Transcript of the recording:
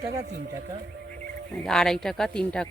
টাকা, 3 টাকা। 2.5 টাকা, 3 টাকা।